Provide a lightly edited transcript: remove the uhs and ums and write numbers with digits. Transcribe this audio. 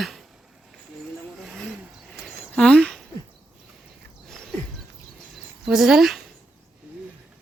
हा, वजन झालं.